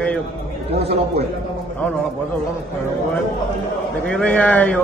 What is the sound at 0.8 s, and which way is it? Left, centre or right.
Speech, right.